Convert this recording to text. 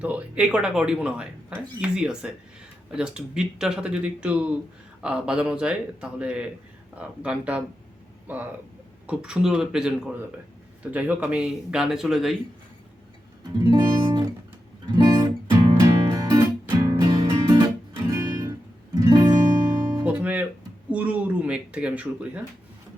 তো এই কটা কর্ডই মনে হয়, হ্যাঁ, ইজি আছে। জাস্ট বিটটার সাথে যদি একটু বাজানো যায় তাহলে গানটা খুব সুন্দরভাবে প্রেজেন্ট করা যাবে। তো যাই হোক, আমি গানে চলে যাই। প্রথমে উরু উরু মেঘ থেকে আমি শুরু করি। হ্যাঁ।